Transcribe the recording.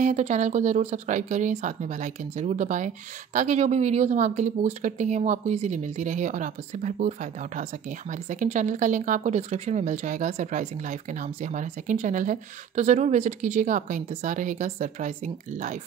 हैं तो चैनल को ज़रूर सब्सक्राइब करें, साथ में बेल आइकन ज़रूर दबाएं ताकि जो भी वीडियोस हम आपके लिए पोस्ट करते हैं वो आपको इजीली मिलती रहे और आप उससे भरपूर फ़ायदा उठा सकें। हमारे सेकंड चैनल का लिंक आपको डिस्क्रिप्शन में मिल जाएगा, सरप्राइजिंग लाइफ के नाम से हमारा सेकंड चैनल है, तो ज़रूर विजिट कीजिएगा, आपका इंतज़ार रहेगा सरप्राइजिंग लाइफ।